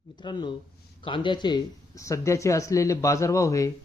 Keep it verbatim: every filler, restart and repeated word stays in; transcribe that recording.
मित्रांनो, कांद्याचे सध्याचे असलेले बाजारभाव हे.